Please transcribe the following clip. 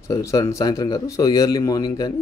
Sorry సాయంత్రం కాదు, so early morning కానీ.